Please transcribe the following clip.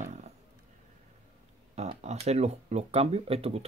A hacer los cambios. Esto que